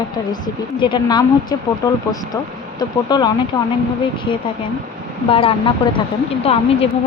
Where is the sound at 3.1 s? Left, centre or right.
Centre.